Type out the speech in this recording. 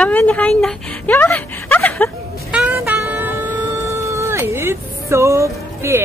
画面に入んない。やばい。あだー。 It's so big.